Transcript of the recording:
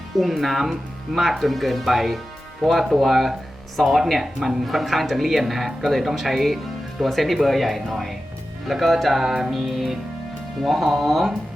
อุ้มน้ำมากจนเกินไป เพราะว่าตัวซอสเนี่ยมันค่อนข้างจะเลี่ยนนะฮะ ก็เลยต้องใช้ตัวเส้นที่เบอร์ใหญ่หน่อย แล้วก็จะมี หัวหอม